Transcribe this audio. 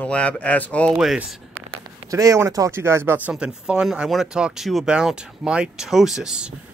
The lab as always. Today I want to talk to you guys about something fun. I want to talk to you about mitosis.